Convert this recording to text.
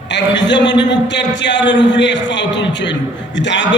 আর নিজে মণিমুক্তার চেয়ারর উপরে এক পাও তুলছইন। ইটা আদব।